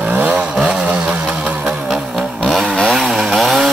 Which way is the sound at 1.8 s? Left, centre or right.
Centre.